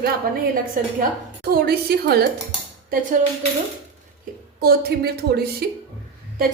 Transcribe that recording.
आपण हे लक्षात घ्या. थोडीशी हळद, त्याच्यानंतर कोथिंबीर थोडीशी.